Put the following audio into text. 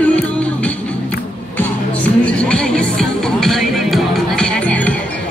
多，誰這一生為你多謝家姐。